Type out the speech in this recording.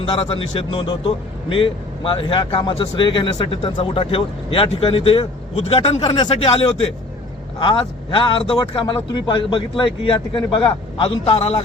आमदाराचा निषेध नोंदवतो. मी ह्या कामाचं श्रेय घेण्यासाठी त्यांचा उठा ठेवून या ठिकाणी ते उद्घाटन करण्यासाठी आले होते. आज ह्या अर्धवट कामाला तुम्ही बघितलंय की या ठिकाणी बघा, अजून तारा.